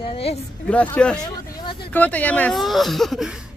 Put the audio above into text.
Gracias. ¿Cómo te llamas?